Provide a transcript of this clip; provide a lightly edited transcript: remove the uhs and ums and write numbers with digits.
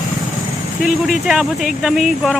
सिलगढी चाहिँ अब चाहिँ एकदमै गरम।